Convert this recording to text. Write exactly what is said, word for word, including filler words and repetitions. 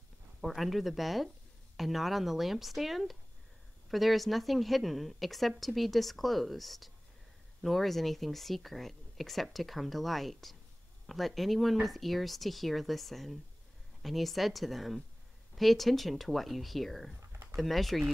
Or under the bed, and not on the lampstand? For there is nothing hidden except to be disclosed, nor is anything secret except to come to light. Let anyone with ears to hear listen. And he said to them, Pay attention to what you hear. The measure you